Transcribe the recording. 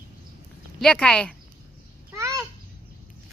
เรียกใคร ไป